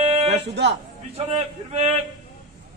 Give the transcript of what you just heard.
সুদা। পিছনে ফিরবে।